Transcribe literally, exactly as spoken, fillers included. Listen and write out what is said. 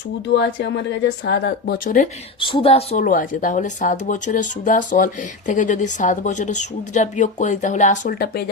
সুদও আছে আমার কাছে, সাত বছরের সুদাসলও আছে। তাহলে সাত বছরের সুদাসল থেকে যদি সাত বছরের সুদটা বিয়োগ করি, তাহলে আসলটা পেয়ে।